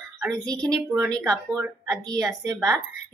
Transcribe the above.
আৰু যিখিনি পুৰণি কাপোৰ আদি আছে বা।